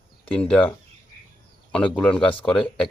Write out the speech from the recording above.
তিনটা অনেকগুলো গাছ করে।